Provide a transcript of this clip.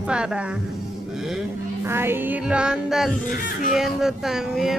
Para. Ahí lo anda luciendo también.